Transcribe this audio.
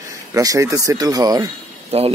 রাজশাহীতে সেটেল হওয়ার, তাহলে।